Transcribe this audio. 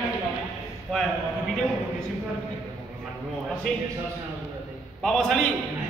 Pues repite uno, porque siempre repite. Así. Vamos a salir.